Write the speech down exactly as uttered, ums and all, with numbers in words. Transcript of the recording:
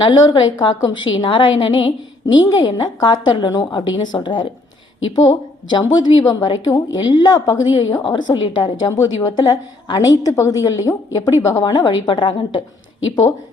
நல்லோர்களை காக்கும் ஸ்ரீ நாராயணனே, நீங்க என்ன காத்தருளணும் அப்படின்னு சொல்றாரு. இப்போ ஜம்புத்வீபம் வரைக்கும் எல்லா பகுதியையும் அவர் சொல்லிட்டாரு. ஜம்புத்வீபத்துல அனைத்து பகுதிகள்லையும் எப்படி பகவானை வழிபடுறாங்கன்ட்டு. இப்போ.